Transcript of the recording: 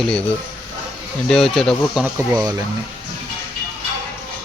తెలియదు. ఇండియా వచ్చేటప్పుడు కొనుక్కోపోవాలి అన్నీ.